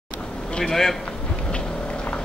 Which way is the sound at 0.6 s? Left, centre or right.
Centre.